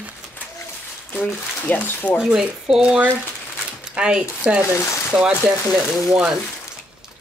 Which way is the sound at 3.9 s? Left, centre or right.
Centre.